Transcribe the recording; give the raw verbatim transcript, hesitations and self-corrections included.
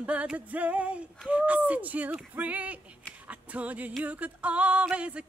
But the day I set you free, I told you you could always.